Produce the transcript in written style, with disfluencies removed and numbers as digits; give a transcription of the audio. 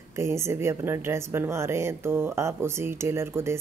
कहीं से भी अपना ड्रेस बनवा रहे हैं तो आप उसी टेलर को दे।